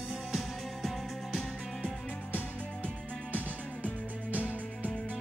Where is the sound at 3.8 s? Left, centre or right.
Right.